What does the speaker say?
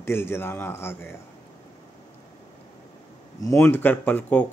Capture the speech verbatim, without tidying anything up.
दिल जलाना आ गया। मूंद कर पलकों।